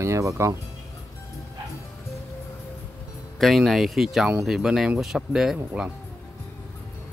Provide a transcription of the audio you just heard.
Nha bà con. Cây này khi trồng thì bên em có sắp đế một lần.